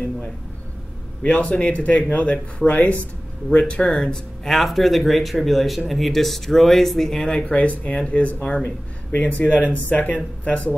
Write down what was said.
Way. We also need to take note that Christ returns after the Great Tribulation and he destroys the Antichrist and his army. We can see that in 2 Thessalonians.